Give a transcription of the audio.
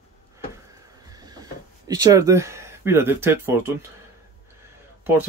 İçeride bir adet Thetford'un.